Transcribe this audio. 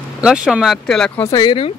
Lassan már tényleg hazaérünk.